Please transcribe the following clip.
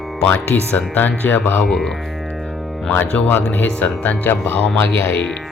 पाठी संतांच्या भाव. माझे वागणे हे संतांच्या भावामागे आहे.